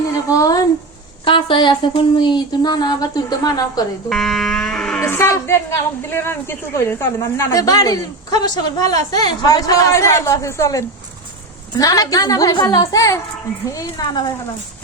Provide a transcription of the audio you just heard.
বোন কাঁচাই আছে কোন তো নানা আবার তুলতে মানাও করে। শাক দেন আমাকে দিলে না, আমি কিছু করি চলেন, আমি নানা তো বাড়ির খবর সবর ভালো আছে? হয়, সবাই ভালো আছে, চলেন। না না, না ভাই ভালো আছে। এই না না ভাই ভালো আছে।